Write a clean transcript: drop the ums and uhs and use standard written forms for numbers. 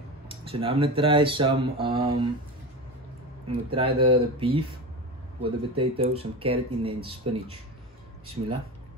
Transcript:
So now I'm gonna try some, I'm gonna try the beef with the potato, some carrot in and spinach. Bismillah.